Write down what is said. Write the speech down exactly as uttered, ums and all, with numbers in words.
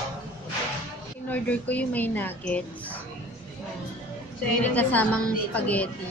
In-order ko yung may nuggets. Yung may kasamang spaghetti.